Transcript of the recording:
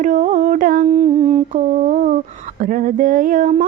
ડંકો હૃદયમાં.